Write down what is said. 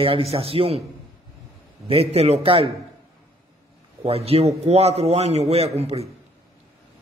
Legalización de este local, cual llevo 4 años voy a cumplir.